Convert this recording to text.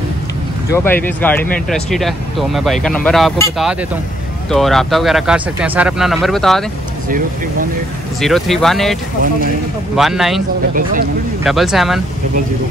जो भाई भी इस गाड़ी में इंटरेस्टेड है तो मैं भाई का नंबर आपको बता देता हूँ, तो राब्ता वगैरह कर सकते हैं। सर अपना नंबर बता दें। 0318 0318 19 19 77 77 00।